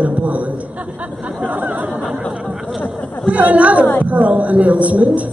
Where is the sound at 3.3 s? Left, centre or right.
Right.